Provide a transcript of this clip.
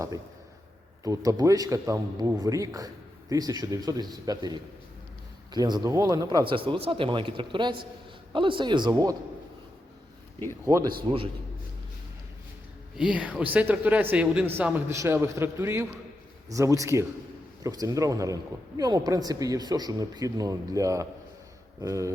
Тут табличка, там був рік, 1985 рік. Клієнт задоволений. Ну, правда, це 120-й маленький тракторець, але це є завод. І ходить, служить. І ось цей тракторець є один з самих дешевих тракторів заводських, трьохциліндрових на ринку. В ньому, в принципі, є все, що необхідно для.